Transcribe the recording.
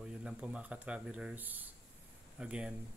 Yun lang po mga ka-travelers. Again,